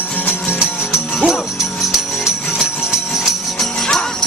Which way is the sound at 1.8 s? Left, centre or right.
Centre.